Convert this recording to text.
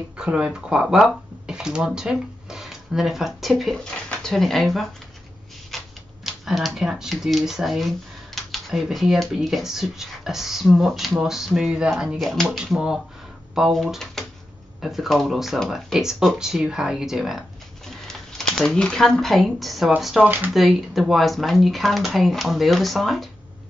Colour over quite well if you want to. And then if I tip it, turn it over, and I can actually do the same over here, but you get such a much more smoother and you get much more bold of the gold or silver. It's up to you how you do it. So you can paint. So I've started the wise man. You can paint on the other side.